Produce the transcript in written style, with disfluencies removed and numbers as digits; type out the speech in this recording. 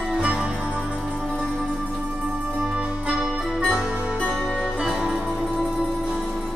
(no speech)